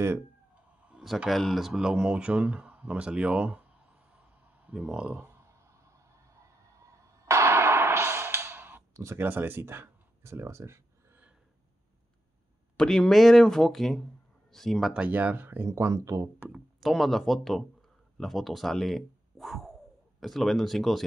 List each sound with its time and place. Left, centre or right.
1.3 s speech: centre
5.1 s a sound: right
8.9 s speech: right
9.3 s speech: right
12.7 s speech: centre
15.0 s speech: right
15.6 s speech: right
16.4 s speech: centre